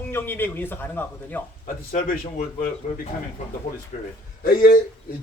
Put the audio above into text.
성령님에 의해서 가능하거든요. But the salvation will be coming from the Holy Spirit. Eye.